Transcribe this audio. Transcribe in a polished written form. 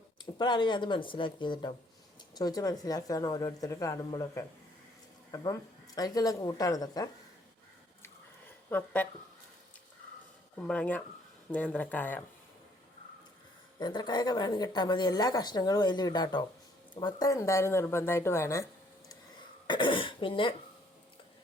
ഇപ്പോഴാണ് ഞാൻ അത് മനസ്സിലാക്കിയത് കേട്ടോ. ചോദിച്ച് മനസ്സിലാക്കുകയാണ് ഓരോരുത്തർ കാണുമ്പോഴൊക്കെ. അപ്പം അതിലേക്കുള്ള കൂട്ടാണ് ഇതൊക്കെ. മത്തൻ, കുമ്പളങ്ങ, നേന്ത്രക്കായ. നേന്ത്രക്കായൊക്കെ വേണം കിട്ടാൽ മതി. എല്ലാ കഷ്ണങ്ങളും അതിൽ ഇടാം കേട്ടോ. മത്തൻ എന്തായാലും നിർബന്ധമായിട്ട് വേണേ. പിന്നെ.